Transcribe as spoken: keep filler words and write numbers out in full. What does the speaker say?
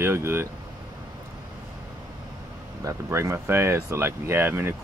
Feel good. About to break my fast, so like if you have any